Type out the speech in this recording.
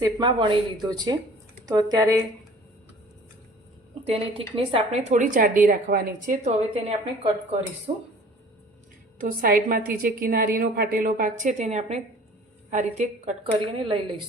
શેપમાં વણી લીધો છે. તો અત્યારે તેની થિકનેસ આપણે થોડી જાડી રાખવાની છે. તો હવે તેને આપણે કટ કરીશું. તો સાઈડમાંથી જે કિનારીનો ફાટેલો ભાગ છે તેને આપણે આ રીતે કટ કરીને લઈ લઈશું.